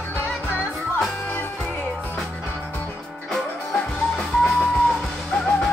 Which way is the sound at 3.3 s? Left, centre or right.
Centre.